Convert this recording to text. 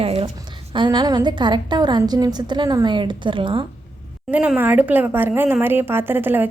ஆயிரும். அதனால் வந்து கரெக்டாக ஒரு 5 நிமிஷத்தில் நம்ம எடுத்துடலாம். வந்து நம்ம அடுப்பில் பாருங்கள், இந்த மாதிரி பாத்திரத்தில்.